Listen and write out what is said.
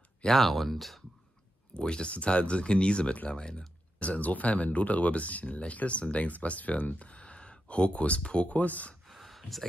Ja, und wo ich das total genieße mittlerweile. Also insofern, wenn du darüber ein bisschen lächelst und denkst, was für ein Hokuspokus, ist